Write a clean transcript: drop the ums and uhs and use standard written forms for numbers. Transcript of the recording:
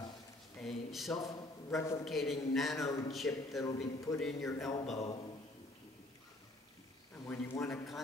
A self-replicating nanochip that'll be put in your elbow. And when you want to